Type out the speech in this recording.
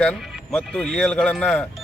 ಮತ್ತು ELಗಳನ್ನು.